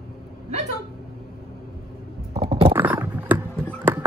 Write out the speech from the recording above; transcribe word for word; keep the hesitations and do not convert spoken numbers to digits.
Le temps.